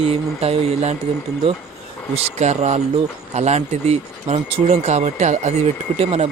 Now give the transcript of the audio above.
ఏముంటాయో, ఎలాంటిది ఉంటుందో, ఉష్కరాళ్ళు అలాంటిది మనం చూడం కాబట్టి అది పెట్టుకుంటే మన.